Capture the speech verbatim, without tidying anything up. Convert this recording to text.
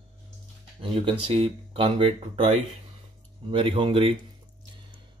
And you can see, can't wait to try. I'm very hungry.